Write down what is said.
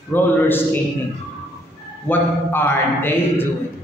Roller skating. What are they doing?